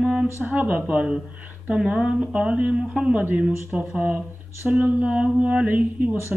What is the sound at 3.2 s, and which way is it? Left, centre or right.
Speech, right.